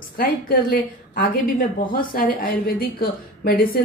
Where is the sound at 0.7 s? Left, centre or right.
Left.